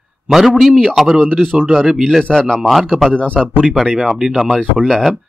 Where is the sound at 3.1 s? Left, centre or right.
Left.